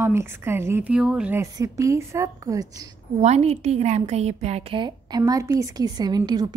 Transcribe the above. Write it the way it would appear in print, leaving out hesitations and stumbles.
Mix का review, recipe, सब कुछ। 180 ग्राम का ये पैक है। MRP इसकी 70 रुपीज़।